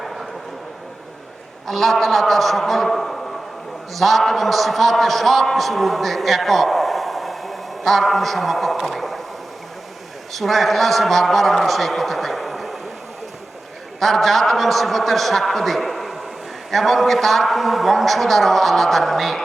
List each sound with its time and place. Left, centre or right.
1.6 s a man's voice: centre
10.3 s a man's voice: centre
14.0 s a man's voice: centre